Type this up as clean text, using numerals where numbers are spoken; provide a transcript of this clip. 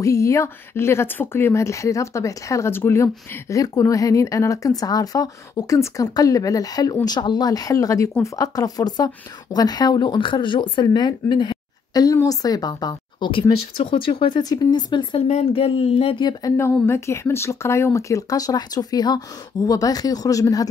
وهي اللي غتفك لهم هاد الحريره. بطبيعة الحال غتقول لهم غير كونوا هانين، أنا راه كنت عارفه وكنت كنقلب على الحل، وان شاء الله الحل غادي يكون في أقرب فرصة، وغنحاولوا نخرجوا سلمان من المصيبة. وكيف ما شفتوا خوتي خواتاتي، بالنسبة لسلمان قال لناديه بانه ما كيحملش القراية وما كيلقاش راحته فيها، وهو باغي يخرج من هاد.